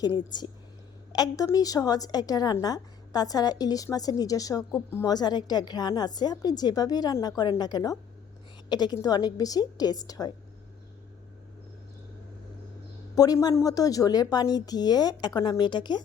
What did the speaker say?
নিচ্ছি। একদমই সহজ একটা রান্না। তাছাড়া ইলিশ মাছের নিজস্ব খুব মজার একটা ঘ্রাণ আছে, আপনি যেভাবেই রান্না করেন না কেন এটা কিন্তু অনেক বেশি টেস্ট হয়। পরিমাণ মতো ঝোলের পানি দিয়ে এখন আমি এটাকে